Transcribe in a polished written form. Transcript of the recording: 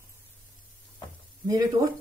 मेरे टोस्ट।